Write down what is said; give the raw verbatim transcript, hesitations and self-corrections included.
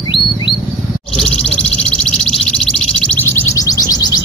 (no speech)